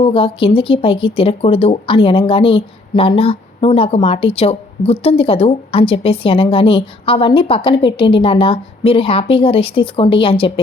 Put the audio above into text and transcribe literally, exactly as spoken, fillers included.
ఎక్కువగా కిందకి పైకి తిరగకూడదు అని అనగానే, నాన్న నువ్వు నాకు మాట ఇచ్చావు గుర్తుంది కదూ అని చెప్పేసి అనగానే, అవన్నీ పక్కన పెట్టండి నాన్న, మీరు హ్యాపీగా రెస్ట్ తీసుకోండి అని చెప్పి.